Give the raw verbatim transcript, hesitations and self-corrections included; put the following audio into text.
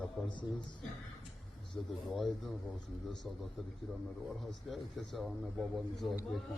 Yaparsınız. Bize de dua edin. Resul'de Sadat-ı kiramları var. Hasta herkese anne babanıza.